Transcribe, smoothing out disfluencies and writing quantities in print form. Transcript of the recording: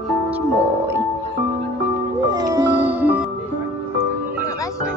Boy.